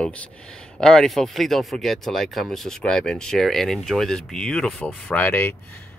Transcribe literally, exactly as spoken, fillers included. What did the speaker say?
Alrighty, folks, please don't forget to like, comment, subscribe, and share, and enjoy this beautiful Friday.